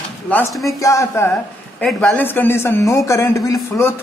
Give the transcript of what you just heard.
Last में क्या आता है, at balance condition no current will flow.